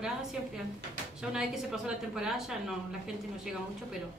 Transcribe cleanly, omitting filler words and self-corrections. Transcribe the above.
Siempre alta. Ya una vez que se pasó la temporada ya no, la gente no llega mucho, pero.